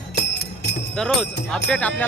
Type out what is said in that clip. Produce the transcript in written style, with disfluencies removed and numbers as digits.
दररोज अपडेट आपल्याला.